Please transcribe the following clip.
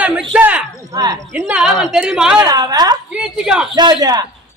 மிச்சம் என்ன ஆகும் தெரியுமா? கீச்சிக்கும். என்னது?